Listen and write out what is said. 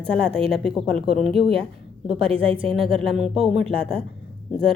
चला आता हिला पिकोफॉल करून घेऊया. दुपारी जायचं आहे नगरला, मग पाहू म्हटलं आता जर.